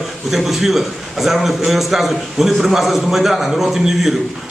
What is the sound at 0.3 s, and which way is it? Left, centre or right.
A man's voice, centre.